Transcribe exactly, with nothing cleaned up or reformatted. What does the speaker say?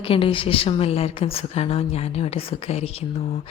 എന്തൊക്കെയുണ്ട് വിശേഷം? എല്ലാവർക്കും സുഖമാണോ? ഞാനിവിടെ സുഖമായിരിക്കുന്നു.